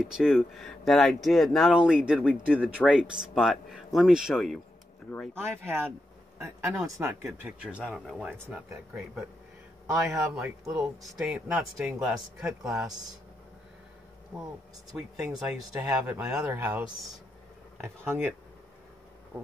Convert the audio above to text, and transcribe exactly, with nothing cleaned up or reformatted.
Too, that I did. Not only did we do the drapes, but let me show you. I'll be right back. I've had, I, I know it's not good pictures. I don't know why it's not that great, but I have my little stain, not stained glass, cut glass, little sweet things I used to have at my other house. I've hung it.